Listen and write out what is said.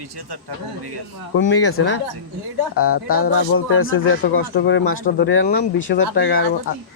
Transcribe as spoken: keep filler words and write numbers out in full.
কমে গেছে না? আহ, তারা বলতে আছে যে এত কষ্ট করে মাছটা ধরে আনলাম, বিশ হাজার টাকা আর।